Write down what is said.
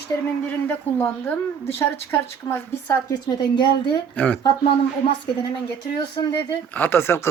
Müşterimin birinde kullandım. Dışarı çıkar çıkmaz bir saat geçmeden geldi. Evet. Fatma Hanım, o maskeden hemen getiriyorsun dedi. Hatta sen.